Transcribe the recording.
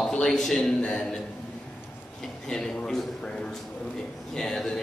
Population, then yeah, then.